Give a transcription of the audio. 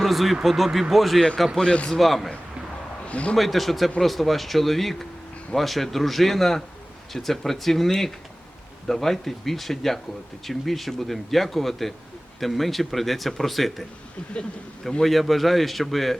Образу і подобі Божій, яка поряд з вами. Не думайте, що це просто ваш чоловік, ваша дружина, чи це працівник. Давайте більше дякувати. Чим більше будемо дякувати, тим менше прийдеться просити. Тому я бажаю, щоб